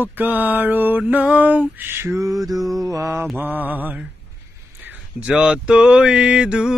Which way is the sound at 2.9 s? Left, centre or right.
Right.